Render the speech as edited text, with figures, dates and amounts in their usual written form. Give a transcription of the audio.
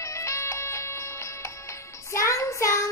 Sáng.